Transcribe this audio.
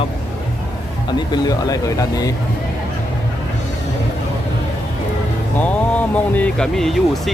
อันนี้เป็นเรืออะไรเอ่ยด้านนี้ อ๋อ หม่องนี้ก็มีอยู่